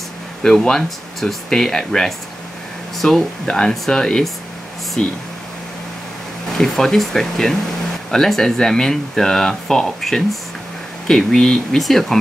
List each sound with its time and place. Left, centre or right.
0.6 s speech: centre
6.6 s speech: centre